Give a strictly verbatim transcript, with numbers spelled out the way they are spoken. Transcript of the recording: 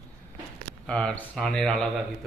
আর স্নানের আলাদা ভিতরে।